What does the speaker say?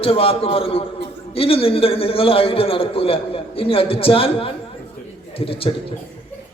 വാക്ക് പറഞ്ഞു, ഇനി നിങ്ങളെ ഐഡിയ നടക്കൂല, ഇനി അടിച്ചാൽ തിരിച്ചടിക്കും.